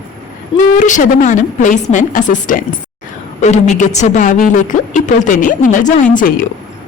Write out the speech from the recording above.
100% placement assistance. ഒരു മികച്ച ഭാവിയിലേക്ക് ഇപ്പോൾ തന്നെ നിങ്ങൾ ജോയിൻ ചെയ്യൂ.